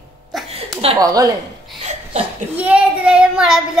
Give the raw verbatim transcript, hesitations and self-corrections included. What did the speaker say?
तू पागल है। ये इधर है हमारा।